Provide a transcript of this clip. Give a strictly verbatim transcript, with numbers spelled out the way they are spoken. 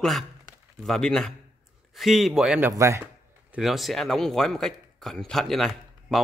Nạp và pin nạp. Khi bọn em nhập về thì nó sẽ đóng gói một cách cẩn thận như này. Bao.